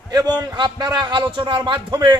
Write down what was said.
এবং আপনারা আলোচনার মাধ্যমে।